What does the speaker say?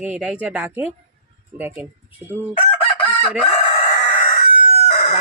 এরাই যা ডাকে দেখেন, শুধু কি করে।